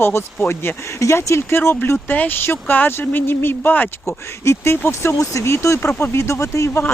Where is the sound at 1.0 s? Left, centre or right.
Left.